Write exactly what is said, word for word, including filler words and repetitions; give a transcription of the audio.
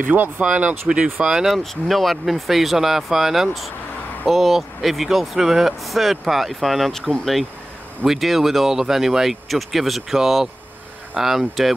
If you want finance, we do finance. No admin fees on our finance. Or if you go through a third-party finance company, we deal with all of anyway. Just give us a call and uh,